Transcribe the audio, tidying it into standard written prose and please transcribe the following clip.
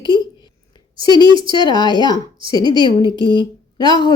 శనీశ్వరాయ శనిదేవునికి, Rahu.